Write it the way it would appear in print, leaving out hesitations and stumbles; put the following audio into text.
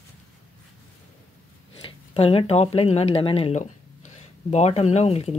பாருங்கள், டாப்பில் இந்த மாதிரி லெமன் எல்லோ, பாட்டமில் உங்களுக்கு இது.